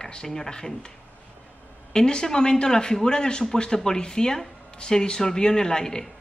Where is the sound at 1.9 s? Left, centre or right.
Centre.